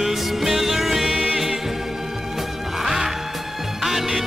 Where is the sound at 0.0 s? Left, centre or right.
Centre.